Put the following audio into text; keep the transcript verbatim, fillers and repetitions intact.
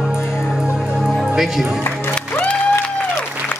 Thank you.